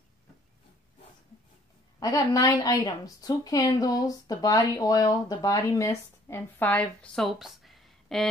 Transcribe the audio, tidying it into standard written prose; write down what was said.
I got 9 items, 2 candles, the body oil, the body mist, and 5 soaps. And